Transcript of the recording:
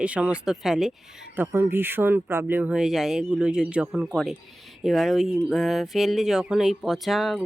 এই সমস্ত ফেলে, তখন ভীষণ প্রবলেম হয়ে যায় এগুলো যখন করে। এবার ওই ফেললে যখন ওই পচা।